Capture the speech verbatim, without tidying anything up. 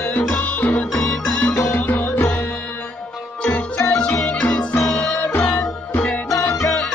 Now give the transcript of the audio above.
جادی بلانه چشچشی سره.